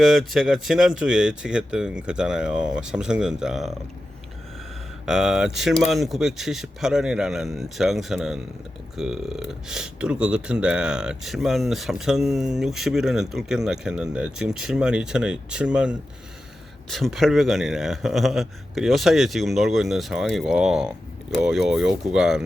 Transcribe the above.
제가 지난주에 예측했던 거잖아요. 삼성전자. 70,978원이라는 저항선은 뚫을 것 같은데 73,061원은 뚫겠나 했는데 지금 72,000원, 71,800원이네. 그리고 요 사이에 지금 놀고 있는 상황이고, 요 구간.